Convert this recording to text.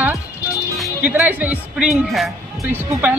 कितना इसमें स्प्रिंग है, तो इसको पहले।